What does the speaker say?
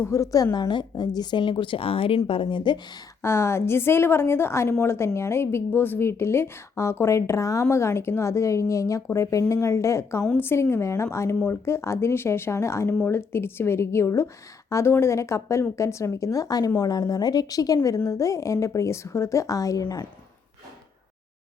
സുഹൃത്ത് എന്നാണ് ജിസേലിനെ കുറിച്ച് ആര്യൻ പറഞ്ഞത്. ജിസേൽ പറഞ്ഞത് അനുമോളെ തന്നെയാണ്. ഈ ബിഗ് ബോസ് വീട്ടിൽ കുറേ ഡ്രാമ കാണിക്കുന്നു, അത് കഴിഞ്ഞ് കഴിഞ്ഞാൽ കുറേ പെണ്ണുങ്ങളുടെ കൗൺസിലിംഗ് വേണം അനുമോൾക്ക്, അതിന് ശേഷമാണ് അനുമോൾ തിരിച്ച് വരികയുള്ളൂ. അതുകൊണ്ട് തന്നെ കപ്പൽ മുക്കാൻ ശ്രമിക്കുന്നത് അനുമോളാണെന്ന് പറഞ്ഞാൽ രക്ഷിക്കാൻ വരുന്നത് എന്റെ പ്രിയ സുഹൃത്ത് ആര്യനാണ്.